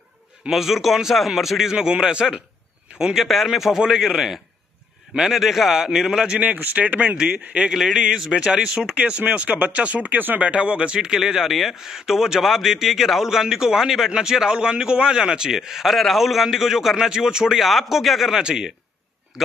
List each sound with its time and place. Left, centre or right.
0.5 s a man's voice: centre
1.7 s speech: centre
3.2 s a man's voice: centre
6.4 s speech: right
7.7 s speech: centre; by 10.4 s right
10.4 s speech: right
11.1 s speech: centre